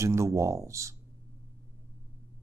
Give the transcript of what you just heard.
The walls.